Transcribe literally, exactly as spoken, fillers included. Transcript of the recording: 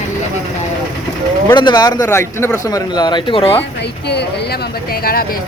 ഇവിടെ എന്താ വേറെ എന്താ റേറ്റിന്റെ പ്രശ്നം വരുന്നില്ല? റേറ്റ് കുറവാ. റേറ്റ് എല്ലാ മുമ്പത്തേക്കാളും.